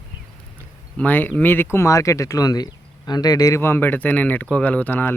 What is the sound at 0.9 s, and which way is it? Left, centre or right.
Speech, left.